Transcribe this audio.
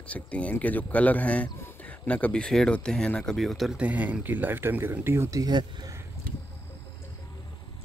सकती हैं। इनके जो कलर हैं ना कभी फेड होते हैं ना कभी उतरते हैं, इनकी life time guarantee होती है।